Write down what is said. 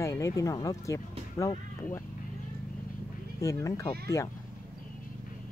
ได้เลยพี่น้อง ลาวเจ็บ ลาวปวด เอ็นมันเข้าเปี้ยง